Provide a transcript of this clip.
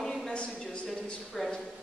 Only messages that he spread.